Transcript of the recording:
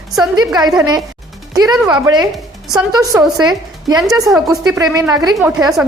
संदीप गायधने, किरण वाबळे, संतोष सोळसे यांच्यासह कुस्तीप्रेमी नागरिक मोठ्या.